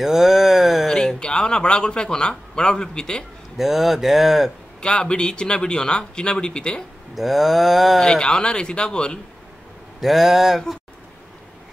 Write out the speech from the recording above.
अरे क्या होना, बड़ा गोल्ड फ्लैग होना, बड़ा गोल्ड फ्लैग पीते। क्या बीड़ी, चिन्ना बीड़ी होना, चिन्ना बीड़ी पीते। अरे क्या होना रे, सीधा बोल।